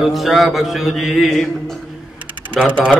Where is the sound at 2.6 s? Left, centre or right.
Centre.